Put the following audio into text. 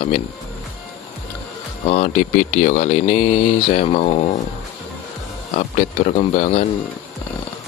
Amin. Di video kali ini saya mau update perkembangan.